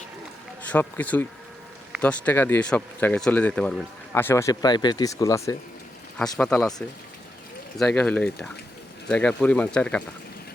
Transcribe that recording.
সব কিছুই 10 টাকা দিয়ে সব জায়গায় চলে যেতে পারবেন। আশেপাশে প্রাইভেট স্কুল আছে, হাসপাতাল আছে। জায়গা হলো এটা, জায়গার পরিমাণ 4 কাঠা।